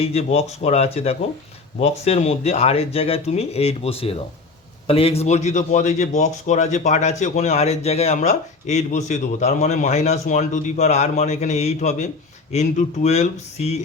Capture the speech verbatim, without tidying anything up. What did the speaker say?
এই যে বক্স করা আছে দেখো, বক্সের মধ্যে আর এর জায়গায় তুমি এইট বসিয়ে দাও। তাহলে এক্স বর্জিত পদ, এই যে বক্স করা যে পার্ট আছে, ওখানে আর এর জায়গায় আমরা এইট বসিয়ে দেবো। তার মানে minus one to the power r মানে এখানে এইট হবে, into twelve C.